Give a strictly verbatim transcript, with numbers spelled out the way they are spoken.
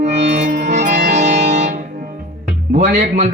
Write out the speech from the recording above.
बुवाने एक मंत्र.